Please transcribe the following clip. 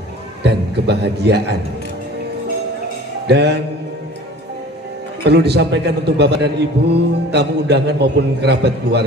dan kebahagiaan. Dan perlu disampaikan untuk Bapak dan Ibu, tamu undangan maupun kerabat keluarga.